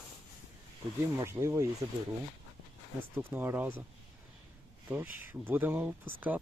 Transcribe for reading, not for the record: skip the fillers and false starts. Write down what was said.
Тоді, можливо, і заберу наступного разу. Тож, будемо випускати.